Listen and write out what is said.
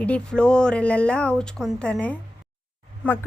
ಇಡೀ ಫ್ಲೋರಲ್ಲೆಲ್ಲ ಉಜ್ಕೊತಾನೆ. ಮಕ್ಕಳು.